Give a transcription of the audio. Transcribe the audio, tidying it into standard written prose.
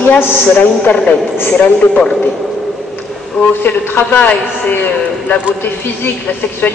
Días será Internet, será el deporte. Oh, c'est le travail, c'est la beauté physique, la sexualité.